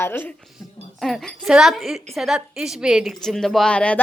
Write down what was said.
Sedat işbirlikçimdi bu arada.